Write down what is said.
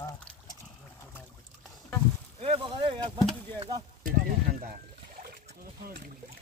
এ বাবা, একবার তুই দিয়ে যা। ঠান্ডা।